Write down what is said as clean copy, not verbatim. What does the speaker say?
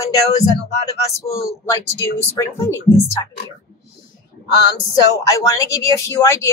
Windows, and a lot of us will like to do spring cleaning this time of year. So I wanted to give you a few ideas.